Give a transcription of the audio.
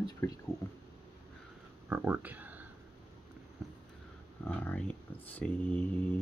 It's pretty cool artwork. Alright, let's see.